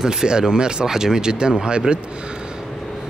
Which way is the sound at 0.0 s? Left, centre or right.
Centre.